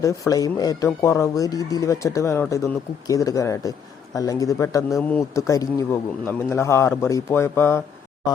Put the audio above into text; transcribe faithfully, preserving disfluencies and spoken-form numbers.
Flame ഏറ്റവും കുറവ് രീതിയിൽ വെച്ചിട്ട് വേണം കേട്ടോ ഇതൊന്ന് കുക്ക് ചെയ്തെടുക്കാനായിട്ട്. അല്ലെങ്കിൽ ഇത് പെട്ടെന്ന് മൂത്ത് കരിഞ്ഞു പോകും. നമ്മൾ ഇന്നലെ ഹാർബറിൽ പോയപ്പോൾ.